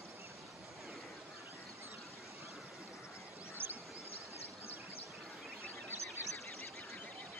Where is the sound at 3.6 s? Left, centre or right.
Right.